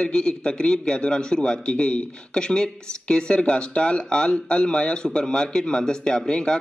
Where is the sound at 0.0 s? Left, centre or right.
Centre.